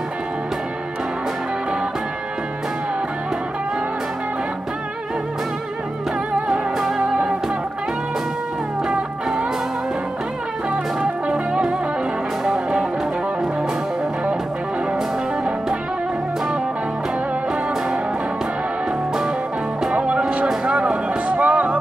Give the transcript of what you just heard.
I'm gonna check out on this.